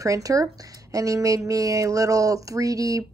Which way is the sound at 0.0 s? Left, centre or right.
Right.